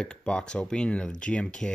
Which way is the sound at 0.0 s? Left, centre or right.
Centre.